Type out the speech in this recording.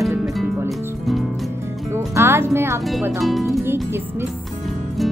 Medical college. तो आज मैं आपको बताऊंगी ये किशमिश।